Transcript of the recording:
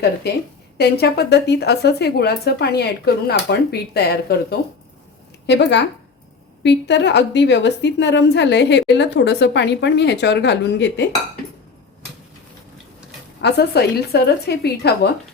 करते. त्यांच्या पद्धतीत असंच हे गुळाचं पाणी ॲड करून आपण पीठ तयार करतो. हे बघा, पीठ तर अगदी व्यवस्थित नरम झालंय. हे थोडंसं पाणी पण मी ह्याच्यावर घालून घेते. असं सैलसरच हे पीठ हवं.